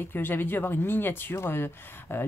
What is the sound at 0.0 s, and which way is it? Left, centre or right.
Speech, left.